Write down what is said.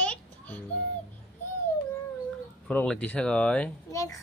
Phunuk lai tisa goi.